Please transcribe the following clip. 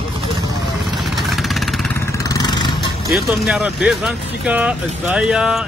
Eto amin'ny arabe zany tsika zay.